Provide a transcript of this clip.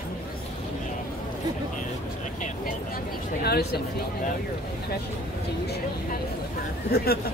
How does it feel to know you're a professional douche and flipper?